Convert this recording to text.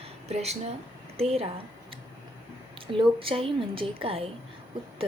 प्रश्न 13, लोकशाही म्हणजे काय? उत्तर.